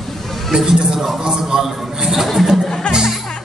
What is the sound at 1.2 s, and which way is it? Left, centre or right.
A man's voice, right.